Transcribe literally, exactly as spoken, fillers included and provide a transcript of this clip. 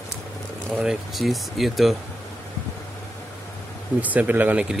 और एक चीज़, ये तो मिक्सर पे लगाने के लिए।